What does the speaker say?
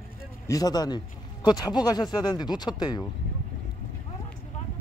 이사단이. 그거 잡아가셨어야 되는데 놓쳤대요.